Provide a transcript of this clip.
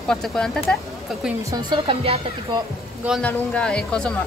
4:43, per cui mi sono solo cambiata tipo gonna lunga e cosa, ma.